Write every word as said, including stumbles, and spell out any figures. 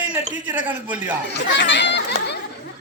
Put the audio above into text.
இல்ல டீச்சரை கணக்கு பண்றியா?